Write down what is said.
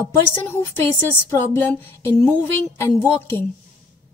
A person who faces problem in moving and walking.